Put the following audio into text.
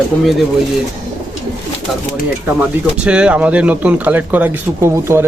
কমিয়ে দেবো। এই যে তারপরে একটা মাদি করছে আমাদের নতুন কালেক্ট করা কিছু কবুতর।